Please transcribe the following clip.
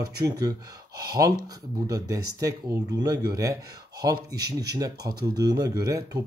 Çünkü halk burada destek olduğuna göre, halk işin içine katıldığına göre.